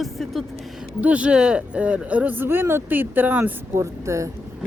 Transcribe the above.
Тут дуже розвинутий транспорт.